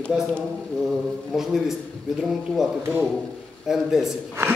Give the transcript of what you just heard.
Дасть нам можливість відремонтувати дорогу Н-10.